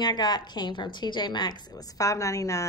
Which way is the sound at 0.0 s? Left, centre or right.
Left.